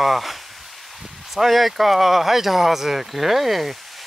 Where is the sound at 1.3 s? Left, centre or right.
Centre.